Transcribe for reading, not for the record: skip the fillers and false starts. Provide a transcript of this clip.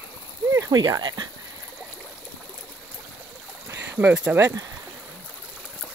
Yeah, we got it. Most of it.